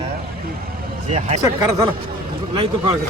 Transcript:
जे आहे. करा चला, नाही तो फाळ.